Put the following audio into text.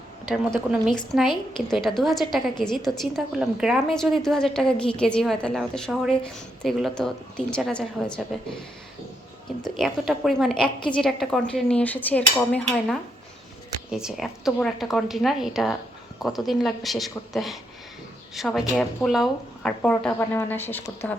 এটার মধ্যে কোনো মিক্সড নাই, কিন্তু এটা 2000 টাকা কেজি। তো চিন্তা করলাম গ্রামে যদি 2000 টাকা ঘি কেজি হয়, তাহলে আমাদের শহরে তো এগুলো তো 3-4 হাজার হয়ে যাবে। কিন্তু এতটা পরিমাণ 1 কেজির একটা কন্টেনার নিয়ে এসেছে, এর কমে হয় না। এই যে এত বড় একটা কন্টেনার, এটা কতদিন লাগবে শেষ করতে? সবাইকে পোলাও আর পরোটা বানিয়ে বানিয়ে শেষ করতে হবে।